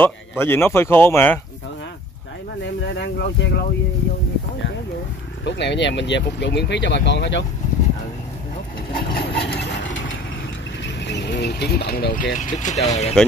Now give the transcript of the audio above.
Tại vì nó phơi khô mà. Bình thường hả? Tại mấy anh em đang lôi xe lôi vô tối kéo vô. Thuốc này ở nhà mình về phục vụ miễn phí cho bà con hả chú? Ừ, cái hút thì cái Ừ, kiến động đồ kia, đứt hết trơn rồi.